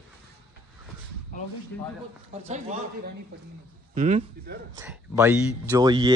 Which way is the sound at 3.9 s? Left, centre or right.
Right.